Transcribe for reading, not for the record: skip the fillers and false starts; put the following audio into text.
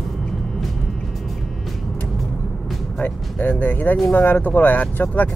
はい。で、左に曲がるところはやはりちょっとだけ。